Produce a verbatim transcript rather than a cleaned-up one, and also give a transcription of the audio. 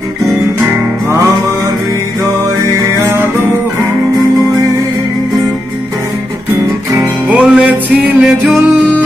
আমার হৃদয়ে আলো হয়ে বলেছিলে।